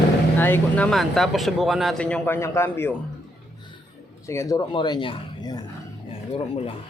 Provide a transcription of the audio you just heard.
Naikot naman. Tapos subukan natin yung kanyang cambio. Sige, duro mo rin niya. Yan. Yan, duro mo lang.